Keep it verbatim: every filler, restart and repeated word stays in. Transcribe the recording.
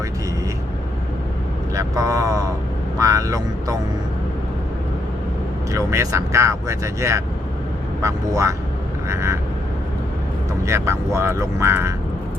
วิถี แล้วก็ มาลงตรง กิโลเมตร สามสิบเก้า เพื่อจะแยก บางบัวนะฮะ ตรงแยกบางบัวลงมา